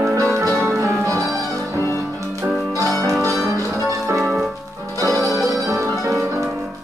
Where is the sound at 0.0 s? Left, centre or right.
Right.